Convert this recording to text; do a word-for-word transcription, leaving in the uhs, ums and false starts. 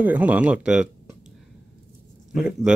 Hold on, look, the look at the.